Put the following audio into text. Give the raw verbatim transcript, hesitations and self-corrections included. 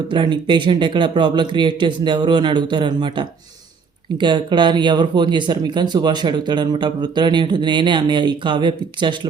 Rudrani. Patient ఎక్కడ, problem create చేసింది ఎవరు అని అడుగుతారనమాట. ఇంకా ఎక్కడ, ఎవరు ఫోన్ చేశారు మీకు అని సుభాష్ అడుగుతాడు అనమాట. అప్పుడు రుద్రాణి అంటుంది, నేనే అన్నయ్య, ఈ కావ్య పిచ్చేష్టలు.